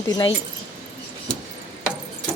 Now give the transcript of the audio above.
नइ।